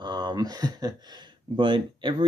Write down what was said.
But